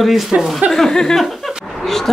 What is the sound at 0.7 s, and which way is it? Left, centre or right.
Speech, centre.